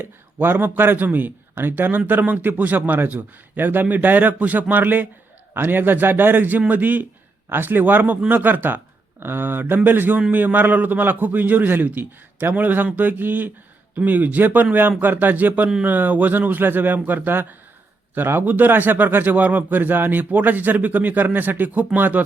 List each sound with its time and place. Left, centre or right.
0.0 s a man's voice: right